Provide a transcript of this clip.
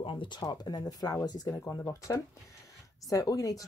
On the top, and then the flowers is going to go on the bottom. So all you need to